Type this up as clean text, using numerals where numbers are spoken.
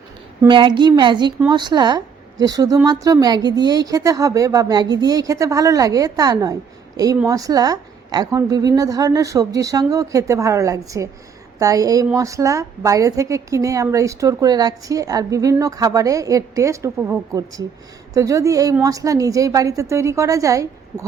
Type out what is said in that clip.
Maggi magic মশলা যে শুধুমাত্র Maggi দিয়েই খেতে হবে বা ম্যাগি দিয়েই খেতে ভালো লাগে তা নয়, এই মশলা এখন বিভিন্ন ধরনের সবজির সঙ্গেও খেতে ভালো লাগছে। তাই এই মশলা বাইরে থেকে কিনে আমরা স্টোর করে রাখছি আর বিভিন্ন খাবারে এর টেস্ট উপভোগ করছি। তো যদি এই মশলা নিজেই বাড়িতে তৈরি করা যায়,